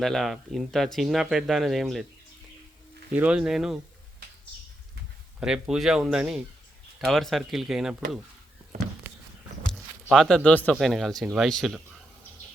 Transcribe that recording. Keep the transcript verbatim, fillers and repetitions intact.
అలా ఇంత చిన్న పెద్ద అనేది ఏం లేదు. ఈరోజు నేను రేపు పూజ ఉందని టవర్ సర్కిల్కి అయినప్పుడు పాత దోస్త్ ఒక ఆయన కలిసిండు, వైశ్యులు.